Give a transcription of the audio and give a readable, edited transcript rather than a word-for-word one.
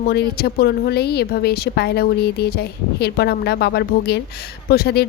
মনের ইচ্ছা পূরণ হলেই এভাবে এসে পায়রা উড়িয়ে দিয়ে যায়। এরপর আমরা বাবার ভোগের প্রসাদের।